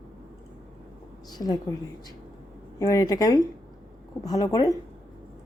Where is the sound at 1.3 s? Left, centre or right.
Centre.